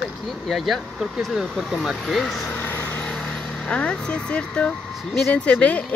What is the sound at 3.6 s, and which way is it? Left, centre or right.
Speech, centre.